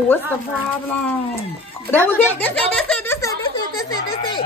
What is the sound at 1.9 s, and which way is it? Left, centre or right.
Speech, centre.